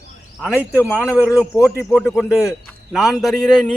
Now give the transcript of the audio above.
அனைத்து மாணவர்களும் போட்டி போட்டுக்கொண்டு நான் தருகிறேன், நீ.